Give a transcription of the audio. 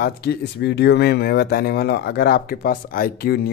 आज की इस वीडियो में मैं बताने वाला हूँ, अगर आपके पास iQOO।